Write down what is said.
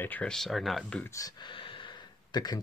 Podiatrists are not boots. The